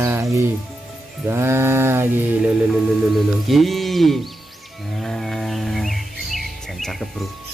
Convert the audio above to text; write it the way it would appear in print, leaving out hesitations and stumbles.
Iki. Nah, iki lho lho lho lho lho iki. Nah, jan cakep, bro.